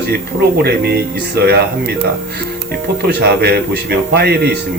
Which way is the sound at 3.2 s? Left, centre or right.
Right.